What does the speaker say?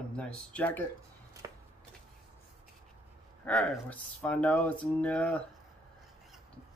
Nice jacket. Alright, let's find out what's in the